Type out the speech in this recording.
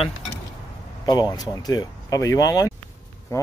Bubba wants one too. Bubba, you want one?